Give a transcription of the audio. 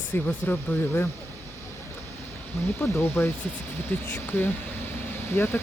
Красиво зробили. Мені подобаються ці квіточки. Я так.